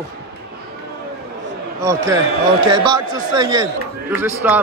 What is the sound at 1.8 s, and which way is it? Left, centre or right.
Speech, centre.